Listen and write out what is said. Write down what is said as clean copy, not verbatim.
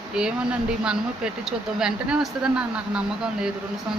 ఏమోనండి, మనము పెట్టి చూద్దాం. వెంటనే వస్తుందని నాకు నమ్మకం లేదు. 2 సంవత్సరాలు.